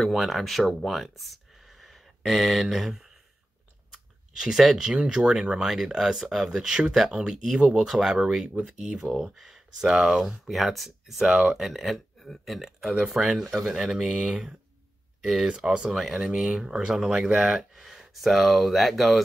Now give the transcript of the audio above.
Everyone, I'm sure, wants. And she said June Jordan reminded us of the truth that only evil will collaborate with evil. So we had to, so and the friend of an enemy is also my enemy or something like that. So that goes.